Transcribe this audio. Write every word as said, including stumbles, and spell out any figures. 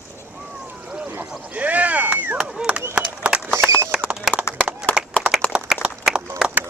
Yeah!